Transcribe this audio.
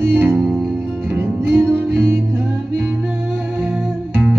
Prendido a mi caminar.